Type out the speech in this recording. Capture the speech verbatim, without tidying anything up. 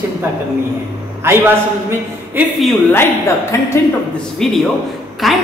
चिंता करनी है। आई बात समझ में? If you like the content of this video, kind.